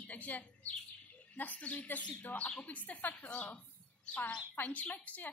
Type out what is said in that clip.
Takže nastudujte si to a pokud jste fakt fajnšmekři a